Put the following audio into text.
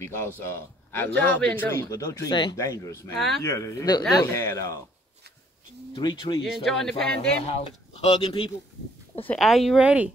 Because I love the trees, but those trees were dangerous, man. Huh? Yeah, they is. We had 3 trees. You enjoying the pandemic? House, hugging people. I said, are you ready?